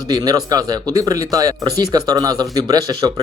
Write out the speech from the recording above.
Не розказує, куди прилітає. Російська сторона завжди бреше, що